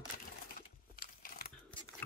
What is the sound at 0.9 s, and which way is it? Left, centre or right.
Crumpling, left.